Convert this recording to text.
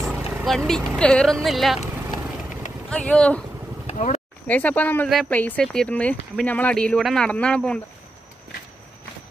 വണ്ടി കേറുന്നില്ല. അയ്യോ ഗൈസ്, അപ്പോൾ നമ്മളുടെ പ്ലേസ് എത്തിയിട്ടുണ്ട്. അപ്പം നമ്മൾ അടിയിലൂടെ നടന്നാണ് പോകേണ്ടത്.